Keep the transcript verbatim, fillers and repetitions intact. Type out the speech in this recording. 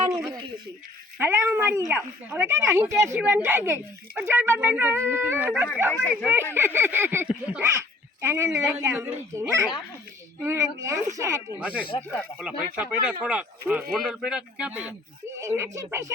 દીકરી છે. ભલે હું મરી જાઉં. હવે કે અહીં તે સીવન થઈ ગઈ પણ જલપાબેન તને ના જાઉં મૂકી ના હું બેન છે હતી. ઓલા પૈસા પડ્યા થોડા, ગોંડલ પડ્યા કે ક્યાં પડ્યા? એ નથી પૈસા.